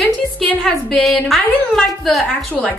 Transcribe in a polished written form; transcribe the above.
Fenty Skin has been, I didn't like the actual like